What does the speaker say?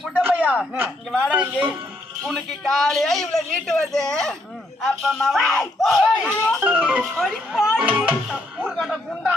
குட்டப்பையா, இங்க வாடா இங்க. உனக்கு காலையா இவ்வளவு நீட்டு வருது. அப்ப மவன் ஊர்கட்ட குண்டா.